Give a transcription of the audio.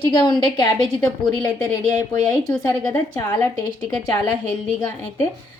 టేస్టీగా ఉండే క్యాబేజీతో పూరీలు అయితే రెడీ అయిపోయాయి. చూసారు కదా, చాలా టేస్టీగా చాలా హెల్తీగా అయితే.